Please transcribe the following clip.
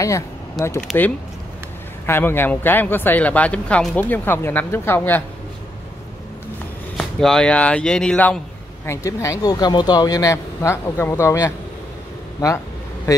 Nha, nó trục tím 20.000 một cái, em có xây là 3.0, 4.0 và 5.0 nha. Rồi dây ni lông hàng chính hãng của Okamoto nha anh em. Đó, Okamoto nha. Đó. Thì